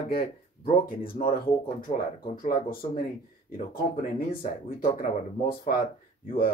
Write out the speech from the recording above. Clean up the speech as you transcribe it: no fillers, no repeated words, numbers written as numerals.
Get broken. It's not a whole controller. The controller got so many, you know, component inside. We're talking about the MOSFET,